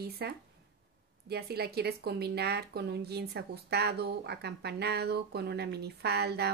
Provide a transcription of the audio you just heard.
Lisa. Ya si la quieres combinar con un jeans ajustado, acampanado, con una minifalda,